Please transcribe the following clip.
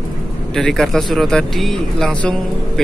Dari Kartasuro tadi langsung